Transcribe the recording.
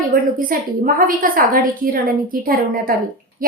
निवडणुकीसाठी महाविकास आघाडीची रणनीती ठरवण्यात आली.